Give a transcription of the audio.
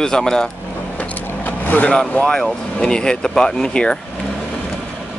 Is I'm gonna put it on wild, and you hit the button here.